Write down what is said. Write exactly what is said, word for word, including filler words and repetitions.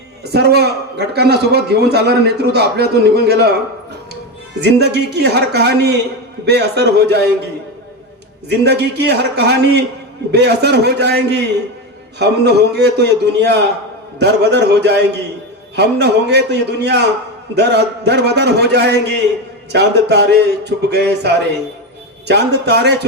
सर्व घटकांना सोबत घेऊन चालणारं नेतृत्व आपल्यातून निघून गेलं. जिंदगी की हर कहानी बेअसर हो जाएंगी, जिंदगी की हर कहानी बेअसर हो जाएंगी, हम न होंगे तो ये दुनिया दर बदर हो जाएंगी, हम न होंगे तो ये दुनिया दर दर बदर हो जाएंगी. चांद तारे छुप गए सारे, चांद तारे.